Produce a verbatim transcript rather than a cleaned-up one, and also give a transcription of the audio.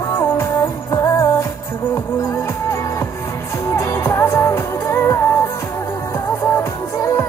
My bloody too.